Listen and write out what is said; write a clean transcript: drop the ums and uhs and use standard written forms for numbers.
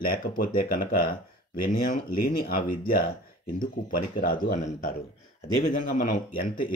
లేకపోతే కనుక వినయం లేని ఆ విద్య ఎందుకు పనికిరాదు అని అంటారు. అదేవిధంగా మనం ఎంత